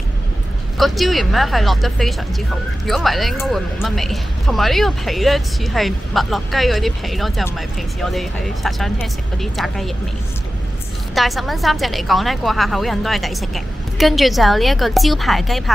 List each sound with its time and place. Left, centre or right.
0.7 s speech: centre
11.1 s speech: centre